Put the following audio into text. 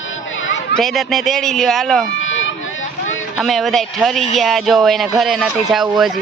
જયદત્તને તેડી લ્યો. હાલો, અમે બધા ઠરી ગયા. જો એને ઘરે નથી જવું હજી.